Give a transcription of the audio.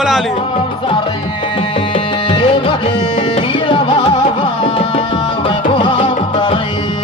Ali.